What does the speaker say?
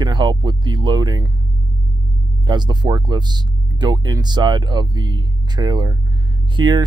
Going to help with the loading as the forklifts go inside of the trailer. Here,